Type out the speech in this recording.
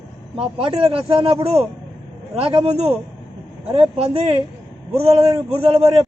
మా పార్టీలకు వస్తున్నప్పుడు రాకముందు అరే పంది బురదల బరే.